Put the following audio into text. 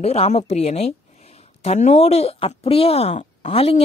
ராமப்பிரியனை தன்னோடு அப்படியே ஆலிங்கனம்.